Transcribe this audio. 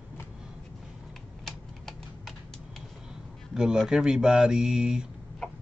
Good luck, everybody.